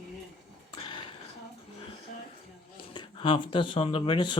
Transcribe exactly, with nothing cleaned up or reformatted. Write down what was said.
Hafta sonunda böyle.